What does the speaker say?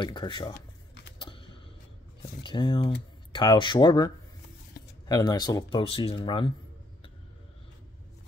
Clayton Kershaw. Kevin Kale. Kyle Schwarber had a nice little postseason run.